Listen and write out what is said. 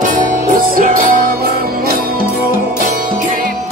Bersamamu.